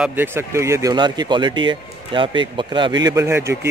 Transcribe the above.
आप देख सकते हो ये देवनार की क्वालिटी है। यहाँ पे एक बकरा अवेलेबल है जो कि